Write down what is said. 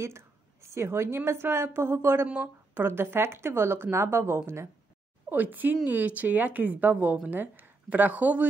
Сьогодні ми з вами поговоримо про дефекти волокна бавовни. Оцінюючи якість бавовни, враховуючи